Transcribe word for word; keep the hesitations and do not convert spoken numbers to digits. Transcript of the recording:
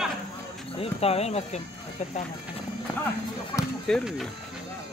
Sí, estaba bien, más que aquel estaba más. Servio.